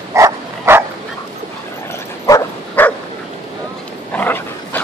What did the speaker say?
(no speech)